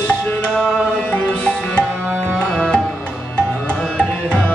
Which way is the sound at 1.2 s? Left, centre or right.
Left.